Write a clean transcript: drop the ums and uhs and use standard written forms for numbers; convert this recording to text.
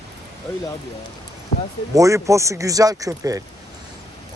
Öyle abi ya. Ben seviyorum. Boyu posu güzel köpeğin.